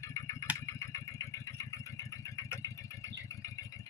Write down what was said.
(no speech)